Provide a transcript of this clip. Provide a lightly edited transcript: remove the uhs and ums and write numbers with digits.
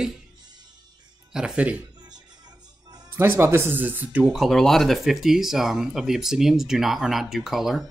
Out of 50. What's nice about this is it's dual color. A lot of the 50s of the Obsidians are not Ducolor.